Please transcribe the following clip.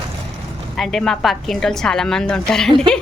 అంటే మా పక్కింటి వాళ్ళు చాలామంది ఉంటారండి.